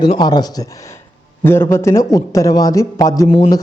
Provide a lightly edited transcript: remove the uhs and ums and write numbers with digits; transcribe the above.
Arrest. ഗർഭത്തിന് ഉത്തരവാദി 13.